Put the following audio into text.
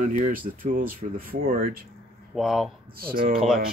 Here's the tools for the forge. Wow. So,